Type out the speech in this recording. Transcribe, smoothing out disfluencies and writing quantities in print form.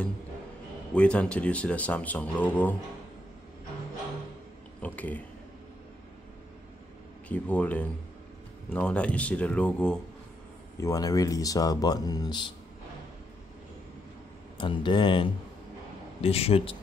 Wait until you see the Samsung logo. Okay, keep holding. Now that you see the logo, you want to release all buttons, and then this should